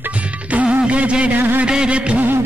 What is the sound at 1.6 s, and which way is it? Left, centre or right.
Music, right.